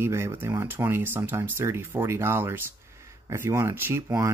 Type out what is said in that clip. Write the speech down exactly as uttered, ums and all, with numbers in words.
eBay, but they want twenty, sometimes thirty, forty dollars. If you want a cheap one,